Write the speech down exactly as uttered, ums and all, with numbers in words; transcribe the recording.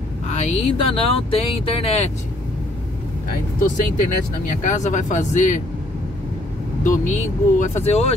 Ainda não tem internet. Ainda tô sem internet na minha casa, vai fazer domingo, vai fazer hoje.